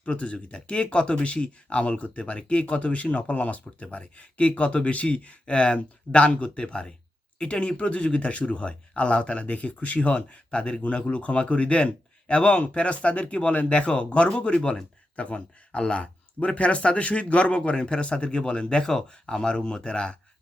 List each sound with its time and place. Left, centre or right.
0.0 s speech: left
9.4 s speech: left